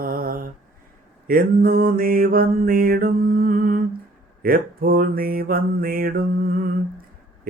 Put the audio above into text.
എന്നു നീ വന്നിടും, എപ്പോൾ നീ വന്നിടും.